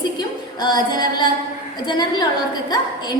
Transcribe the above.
സിക്കും ജനറലുള്ളവർക്കൊക്കെ.